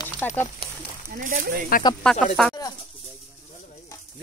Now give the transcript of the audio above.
Pack up, pack up, pack up, pack.